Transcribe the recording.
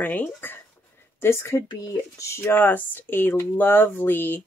This could be just a lovely